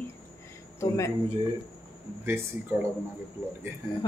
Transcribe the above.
तो मैं मुझे देसी काढ़ा बना के पिला रही है।